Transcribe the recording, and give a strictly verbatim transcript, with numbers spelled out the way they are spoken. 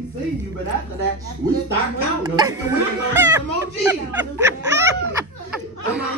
See you, but after that, we start counting. We gonna get some more G's. Come on.